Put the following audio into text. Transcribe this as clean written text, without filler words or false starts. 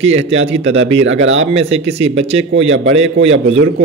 की एहतियाती तदाबीर। अगर आप में से किसी बच्चे को या बड़े को या बुज़ुर्ग को।